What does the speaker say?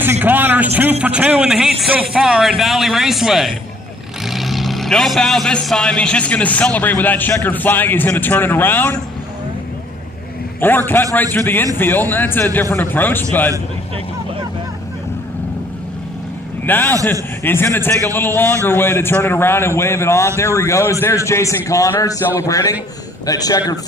Jason Connors 2 for 2 in the heat so far at Valley Raceway. No bow this time. He's just going to celebrate with that checkered flag. He's going to turn it around or cut right through the infield. That's a different approach, but now he's going to take a little longer way to turn it around and wave it off. There he goes. There's Jason Connors celebrating that checkered.